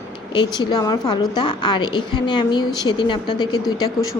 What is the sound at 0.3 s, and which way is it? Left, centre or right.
A woman's voice, centre.